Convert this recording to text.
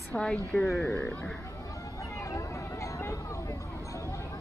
Tiger.